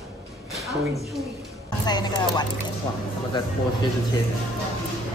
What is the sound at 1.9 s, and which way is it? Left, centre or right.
Speech, centre.